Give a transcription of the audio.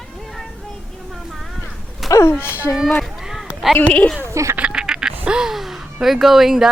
Oh, shit. I mean, we're going down.